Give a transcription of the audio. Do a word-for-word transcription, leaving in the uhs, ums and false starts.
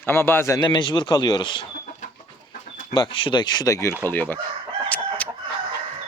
Ama bazen de mecbur kalıyoruz. Bak şu da şu da gürk oluyor bak.